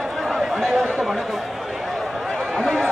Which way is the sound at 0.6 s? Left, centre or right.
Centre.